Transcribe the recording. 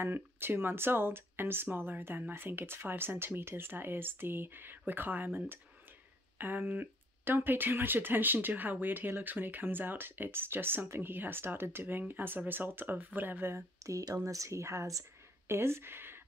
2 months old and smaller than, I think it's 5 centimeters, that is the requirement. Don't pay too much attention to how weird he looks when he comes out. It's just something he has started doing as a result of whatever the illness he has is.